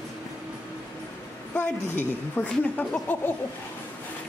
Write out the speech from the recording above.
Buddy, we're gonna.